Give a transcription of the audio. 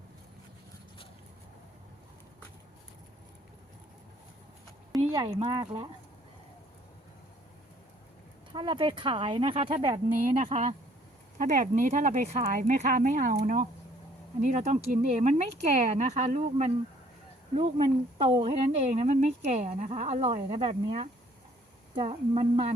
นี่ใหญ่มากแล้ว ถ้าเราไปขายนะคะ ถ้าแบบนี้นะคะ ถ้าแบบนี้ถ้าเราไปขายแม่ค้าไม่เอาเนาะ อันนี้เราต้องกินเอง มันไม่แก่นะคะ ลูกมันโตแค่นั้นเองนะ มันไม่แก่นะคะ อร่อยนะแบบเนี้ย จะมัน